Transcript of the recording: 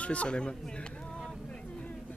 Je fais sur les mains.